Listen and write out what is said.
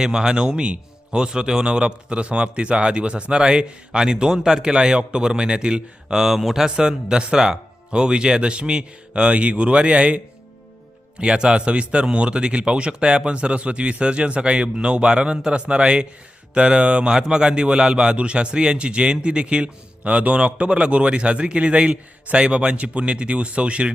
महानवमी. हो श्रोते हो, नवरात्र समाप्तीचा हा दिवस असणार आहे. आणि 2 तारखेला आहे ऑक्टोबर महिन्यातील मोठा सण दसरा. हो, विजयादशमी ही गुरुवारी आहे. याचा सविस्तर मुहूर्त देखील पाहू शकताय आपण. सरस्वती विसर्जन सकाळी 9:12 नंतर असणार आहे. तर महात्मा गांधी व लाल बहादूर शास्त्री यांची जयंती देखील 2 ऑक्टोबरला गुरुवारी साजरी केली जाईल. साईबाबांची पुण्यतिथी उत्सव शिर्डी.